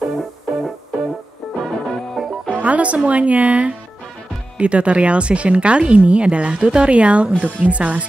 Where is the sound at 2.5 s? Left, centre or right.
Right.